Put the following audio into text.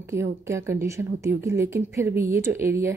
क्या कंडीशन होती होगी, लेकिन फिर भी ये जो एरिया।